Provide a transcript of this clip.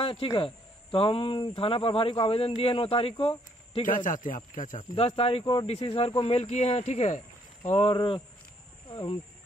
ठीक है, तो हम थाना प्रभारी को आवेदन दिए 9 तारीख को, ठीक है। क्या चाहते हैं आप, क्या चाहते हैं? 10 तारीख को डीसी सर को मेल किए हैं, ठीक है, और।